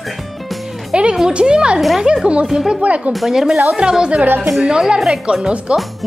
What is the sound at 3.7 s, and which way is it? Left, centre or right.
Speech, right.